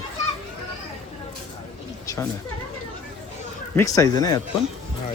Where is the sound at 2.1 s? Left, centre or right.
Centre.